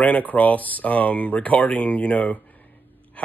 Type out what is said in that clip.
Ran across regarding, you know,